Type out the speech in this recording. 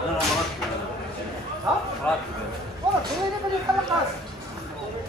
ها؟ راكب. والله بحال قاصح.